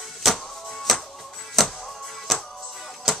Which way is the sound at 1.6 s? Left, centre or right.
Centre.